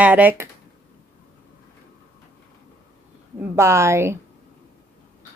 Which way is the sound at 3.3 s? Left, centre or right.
Centre.